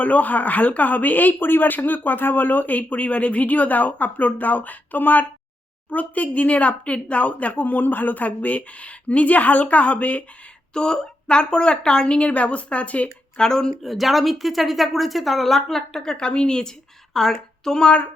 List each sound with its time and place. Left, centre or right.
0.0 s speech: left
10.8 s speech: centre
13.4 s a woman's voice: centre
13.9 s a woman's voice: centre